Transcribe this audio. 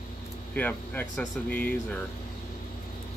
If you have excess of these or